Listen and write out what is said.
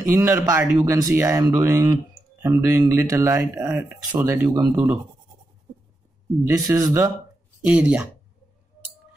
Inner part you can see I'm doing little light so that you come to know. This is the area.